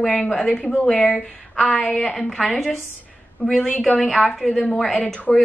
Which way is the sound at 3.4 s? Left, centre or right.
Centre.